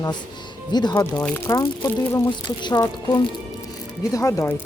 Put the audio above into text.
У нас відгадайка, подивимось спочатку. Відгадайка.